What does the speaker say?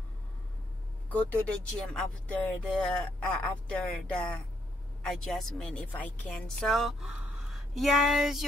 Go to the gym after the adjustment if I can. So yes.